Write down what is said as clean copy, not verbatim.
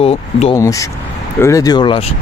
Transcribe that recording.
doğmuş. Öyle diyorlar.